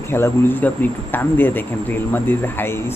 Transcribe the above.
খেলাগুলো যদি আপনি একটু টান দিয়ে দেখেন, Real Madrid high.